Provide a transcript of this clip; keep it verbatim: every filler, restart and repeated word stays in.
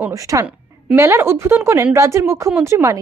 অনুষ্ঠান। মেলার উদ্বোধন করেন রাজ্যের মুখ্যমন্ত্রী মানিক।